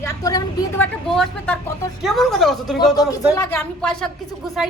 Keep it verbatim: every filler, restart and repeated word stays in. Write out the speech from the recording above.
আর তোর এখন বিয়ে দেবো, একটা বউ আসবে, তার কত কেমন কথা বলছো তুমি? কত আমার কত কিছু সাথে লাগে, আমি পয়সা কিছু গুছাই।